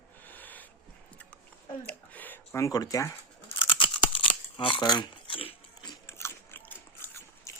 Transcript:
ಒಂದು. ಒಂದು ಕೊಡ್ತೀಯಾ? ಓಕೆ.